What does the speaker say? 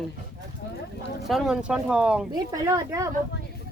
ซ้อนเงินซ้อนทอง บิดไปโลดเด้อบ่